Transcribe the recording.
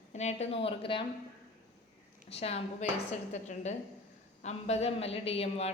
അതിനായിട്ട് 100 gram shampoo base എടുത്തിട്ടുണ്ട്. 50 ml DM.